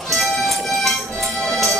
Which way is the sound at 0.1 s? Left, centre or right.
Centre.